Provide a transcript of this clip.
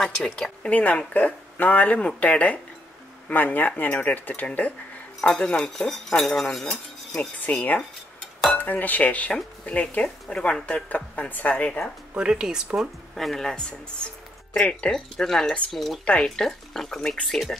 മാറ്റി വെക്കാം. ഇനി നമുക്ക് 4 മുട്ടയുടെ മഞ്ഞ ഞാനിവിടെ എടുത്തിട്ടുണ്ട്. അത് നമുക്ക് നല്ലോണം ഒന്ന് മിക്സ് ചെയ്യാം. അതിനുശേഷം ഇതിലേക്ക് ഒരു 1/3 കപ്പ് പഞ്ചസാര ഇടാം, 1 teaspoon vanilla essence. ഇത്രയിട്ട് ഇത് നല്ല സ്മൂത്തായിട്ട് നമുക്ക് മിക്സ് ചെയ്തെടുക്കാം.